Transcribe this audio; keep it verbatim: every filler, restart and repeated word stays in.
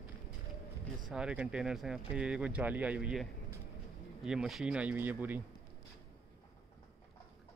ये सारे कंटेनर्स हैं आपके। ये कोई जाली आई हुई है, ये मशीन आई हुई है पूरी।